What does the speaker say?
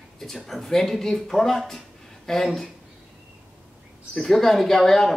It's a preventative product, and if you're going to go out